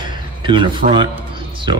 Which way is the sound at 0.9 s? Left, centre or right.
Centre.